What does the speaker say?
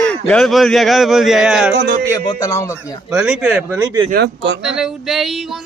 गलत बोल दिया, गलत बोल दिया यार। कोन थो पिए बोतल, आऊं थो पियां। बोतल नहीं पी रहे, बोतल नहीं पी रहे। बोतल उॾे ई।